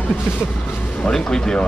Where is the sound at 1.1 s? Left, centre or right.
Centre.